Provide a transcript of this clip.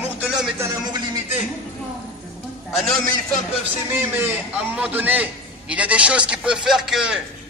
L'amour de l'homme est un amour limité. Un homme et une femme peuvent s'aimer, mais à un moment donné, il y a des choses qui peuvent faire que.